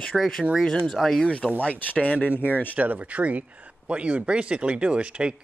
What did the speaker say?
Demonstration reasons, I used a light stand in here instead of a tree. What you would basically do is take